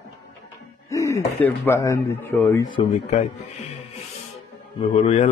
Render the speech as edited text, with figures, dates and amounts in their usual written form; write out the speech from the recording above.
Qué pan de chorizo me cae. Mejor voy a